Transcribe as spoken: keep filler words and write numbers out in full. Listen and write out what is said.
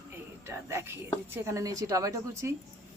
এইটা দেখিয়ে দিচ্ছি। এখানে নিয়েছি টমেটো কুচি।